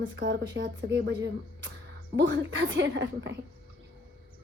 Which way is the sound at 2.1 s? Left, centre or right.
Right.